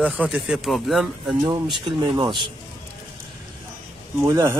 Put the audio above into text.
خوتي فيه problème انه مشكل ما ينوضش مولاه.